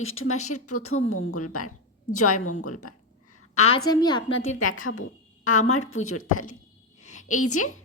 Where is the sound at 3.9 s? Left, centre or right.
Centre.